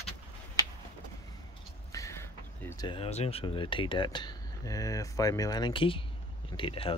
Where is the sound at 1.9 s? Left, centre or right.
Centre.